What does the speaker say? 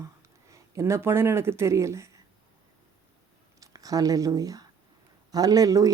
என்ன பண்ணேன்னு எனக்கு தெரியலை. ஹல்லேலூயா, ஹல்லேலூயா.